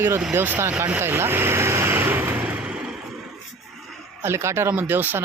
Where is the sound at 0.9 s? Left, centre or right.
Right.